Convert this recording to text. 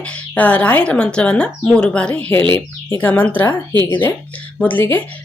ರಾಯರ ಮಂತ್ರವನ್ನು 3 ಬಾರಿ ಹೇಳಿ. ಈಗ ಮಂತ್ರ ಹೀಗಿದೆ. ಮೊದಲಿಗೆ.